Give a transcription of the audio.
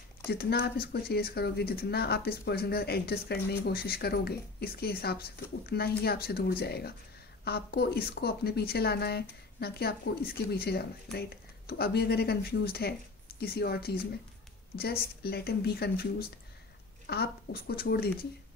जितना आप इसको चेस करोगे, जितना आप इस पर्सन का एडजस्ट करने की कोशिश करोगे इसके हिसाब से, तो उतना ही आपसे दूर जाएगा। आपको इसको अपने पीछे लाना है, ना कि आपको इसके पीछे जाना है, राइट। तो अभी अगर ये कंफ्यूज्ड है किसी और चीज़ में, just let him be confused, आप उसको छोड़ दीजिए।